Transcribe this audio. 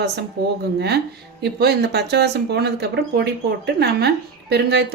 வாசம் போகுங்க. இப்போ இந்த பச்சை வாசம் போனதுக்கப்புறம் பொடி போட்டு நாம் பெருங்காயத்தூள்.